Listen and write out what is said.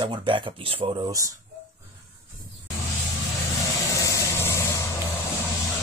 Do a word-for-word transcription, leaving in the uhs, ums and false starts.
I want to back up these photos.